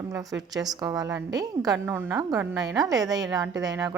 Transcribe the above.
Fit చేసుకోవాలండి. Gun ఉన్న gun అయినా లేదా ఇలాంటిదైనా.